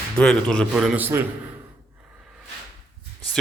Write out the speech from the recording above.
Двері теж перенесли.